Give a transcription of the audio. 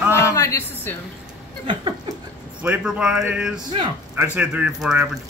I just assumed. Flavor-wise, yeah, I'd say 3 or 4 average.